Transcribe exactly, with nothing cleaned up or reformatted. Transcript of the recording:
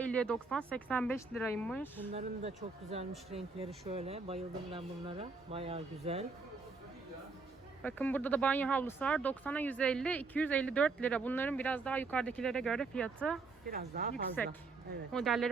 elliye doksan seksen beş liraymış. Bunların da çok güzelmiş renkleri şöyle. Bayıldım ben bunlara. Bayağı güzel. Bakın burada da banyo havlusu var. doksana yüz elli, iki yüz elli dört lira. Bunların biraz daha yukarıdakilere göre fiyatı Biraz daha yüksek. fazla. Evet. Modelleri.